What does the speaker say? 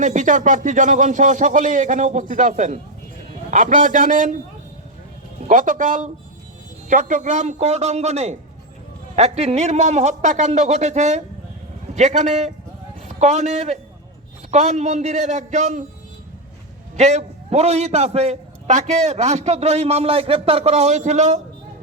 বিচার প্রার্থী জনগণ সহ সকলেই এখানে উপস্থিত আছেন। আপনারা জানেন, গতকাল চট্টগ্রাম কোর্ট অঙ্গনে একটি নির্মম হত্যাকাণ্ড ঘটেছে, যেখানে ইসকন মন্দিরের একজন যে পুরোহিত আছে তাকে রাষ্ট্রদ্রোহী মামলায় গ্রেপ্তার করা হয়েছিল।